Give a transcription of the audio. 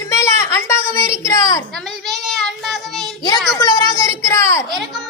மேல் அன்பாகவே இருக்கிறார். நம்ம மேலே அன்பாகவே இருக்கிறார். இரக்கமுள்ளவராக இருக்கிறார். இரக்கம்.